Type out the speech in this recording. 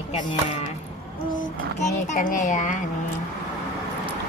Ikannya. Ini ikannya ya, ini.